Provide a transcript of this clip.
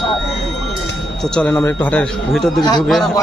তো চলেন আমরা একটু হাটের ভিতর দিকে ঢুকে।